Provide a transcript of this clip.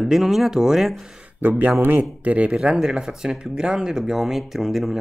Denominatore dobbiamo mettere, per rendere la frazione più grande, dobbiamo mettere un denominatore.